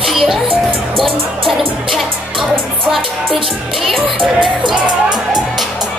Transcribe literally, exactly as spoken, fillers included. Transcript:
Here. One platinum plaque album flop, bitch, here.